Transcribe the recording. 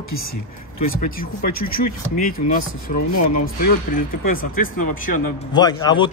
Окиси. То есть по чуть-чуть медь у нас все равно она устает при ДТП, соответственно, вообще она... Вань, а вот